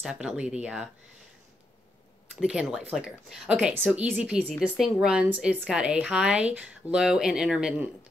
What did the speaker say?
Definitely the Candlelight Flicker. Okay, so easy peasy. This thing runs, it's got a high, low, and intermittent.